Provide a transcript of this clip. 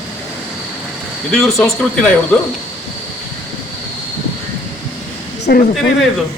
ಇದು ಇವ್ರ ಸಂಸ್ಕೃತಿನ ಇವ್ರದ್ದು? ಮತ್ತೇನಿದೆ ಇದು?